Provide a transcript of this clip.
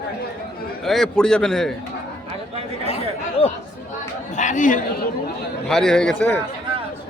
এই পড়ে যাবেন হে, ভারী হয়ে গেছে।